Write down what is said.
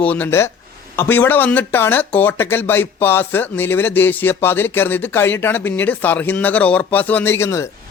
പോകുന്നുണ്ട്. അപ്പോൾ ഇവിടെ വന്നിട്ടാണ് കോട്ടക്കൽ ബൈപ്പാസ് നിലവിലെ ദേശീയപാതയിൽ കയറുന്നത്. ഇത് കഴിഞ്ഞിട്ടാണ് പിന്നീട് സർഹിന്ദ് നഗർ ഓവർപാസ് വന്നിരിക്കുന്നത്.